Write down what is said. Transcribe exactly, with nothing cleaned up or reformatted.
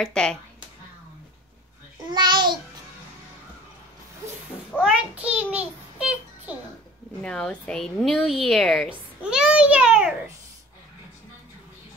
Birthday. Like fourteen and fifteen. No, say New Year's. New Year's.